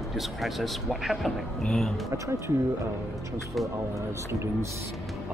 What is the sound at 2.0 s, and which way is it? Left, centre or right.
Speech, right.